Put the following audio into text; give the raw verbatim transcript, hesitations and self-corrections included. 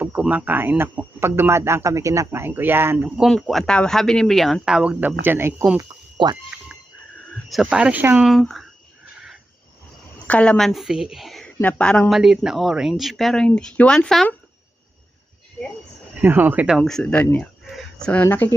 Pag kumakain ako, pag dumadaan kami, kinakain ko yan. Kumquat, ang tawag, sabi ni Miriam, ang tawag daw dyan ay kumquat. So, para siyang kalamansi na parang maliit na orange, pero hindi. You want some? Yes. Okay, kita gusto daw niya. So, nakikita.